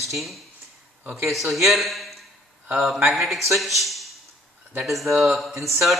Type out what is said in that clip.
Okay, so here magnetic switch, that is the insert.